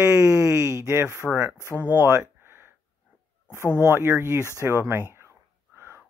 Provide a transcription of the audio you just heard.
Different from what you're used to of me.